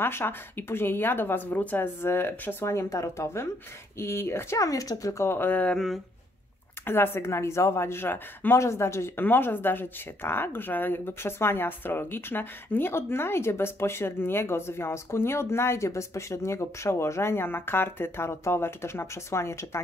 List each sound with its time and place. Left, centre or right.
0.0 s speech: left
2.0 s speech: left
2.7 s speech: left
4.0 s speech: left
4.6 s speech: left
5.3 s speech: left
6.9 s speech: left
8.5 s speech: left
9.2 s speech: left